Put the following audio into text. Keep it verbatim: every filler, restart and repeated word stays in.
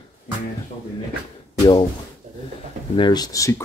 Yeah, it's probably me. Yo. And there's the secret.